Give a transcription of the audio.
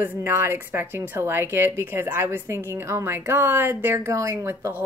Was not expecting to like it because I was thinking, oh my God, they're going with the whole